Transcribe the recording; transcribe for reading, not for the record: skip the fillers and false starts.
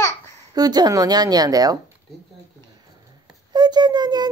ふーちゃんのにゃんにゃんだよ。ふーちゃんのにゃん。